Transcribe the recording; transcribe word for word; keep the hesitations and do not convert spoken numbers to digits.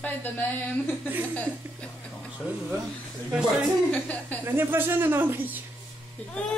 Fête de même. Chanceuse, hein? Prochain. L'année prochaine, un abri.